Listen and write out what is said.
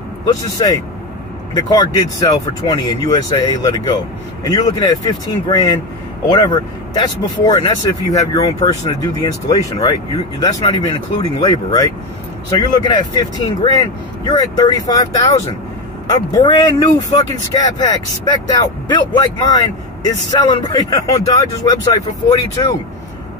Let's just say the car did sell for 20 and USAA let it go. And you're looking at 15 grand or whatever. That's before, and that's if you have your own person to do the installation, right? That's not even including labor, right? So you're looking at 15 grand, you're at 35,000. A brand new fucking Scat Pack, spec'd out, built like mine, is selling right now on Dodge's website for 42.